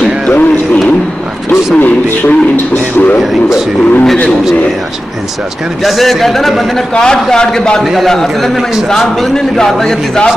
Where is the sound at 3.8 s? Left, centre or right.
Left.